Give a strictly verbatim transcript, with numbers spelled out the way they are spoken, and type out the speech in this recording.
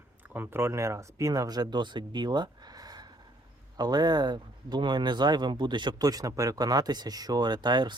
Контрольний раз. Піна вже досить біла, але, думаю, не зайвим буде, щоб точно переконатися, що ретайр.